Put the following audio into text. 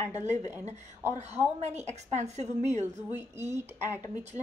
And live in, or how many expensive meals we eat at Michelin.